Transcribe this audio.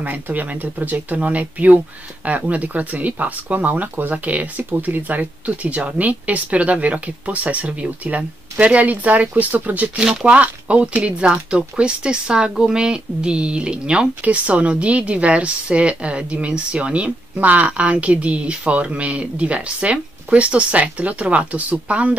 Ovviamente il progetto non è più una decorazione di Pasqua, ma una cosa che si può utilizzare tutti i giorni e spero davvero che possa esservi utile. Per realizzare questo progettino qua ho utilizzato queste sagome di legno che sono di diverse dimensioni, ma anche di forme diverse. Questo set l'ho trovato su